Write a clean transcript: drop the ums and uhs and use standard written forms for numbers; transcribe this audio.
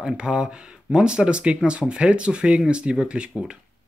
Ein paar Monster des Gegners vom Feld zu fegen, ist die wirklich gut.